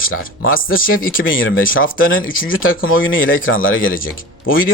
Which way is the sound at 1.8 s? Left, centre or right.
Left.